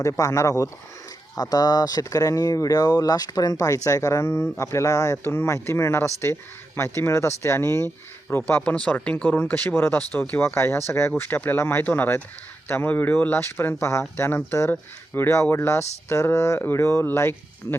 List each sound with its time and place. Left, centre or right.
0.2 s speech: left
1.4 s speech: left
5.2 s speech: left
8.6 s speech: centre; by 11.1 s left
11.2 s speech: left